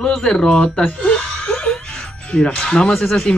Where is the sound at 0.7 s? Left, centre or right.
Left.